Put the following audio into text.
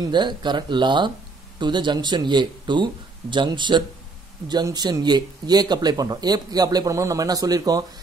The current law to the junction A, to junction A. ஏக்கு apply பண்றோம். ஏக்கு apply பண்ணும்போது நம்ம என்ன சொல்லியிருக்கோம்?